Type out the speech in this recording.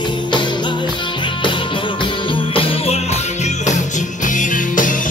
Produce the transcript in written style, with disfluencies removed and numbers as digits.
Life, remember who you are. You have to lean into.